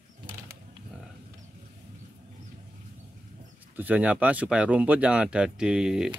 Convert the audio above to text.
Nah, tujuannya apa? Supaya rumput yang ada di